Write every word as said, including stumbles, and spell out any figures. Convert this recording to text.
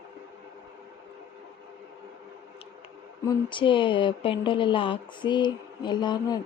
ಮುಂಚೆ ಪೆಂಡಾಲೆಲ್ಲ ಹಾಕಿಸಿ ಎಲ್ಲನೂ.